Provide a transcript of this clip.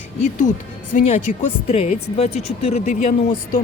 І тут свинячий кострець 24,90.